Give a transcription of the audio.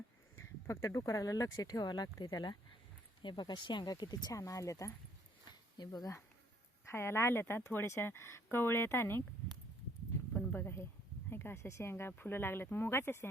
फक्त डुकराला लक्ष ठेवावं लागते त्याला. हे बघा, शेंगा किती छान आल्यात हा. हे बघा, खायला आल्यात हा, थोड्याशा कवळ्यात आणि पण बघा, हे आहे का अशा शेंगा, फुलं लागल्यात मुगाच्या शेंगा.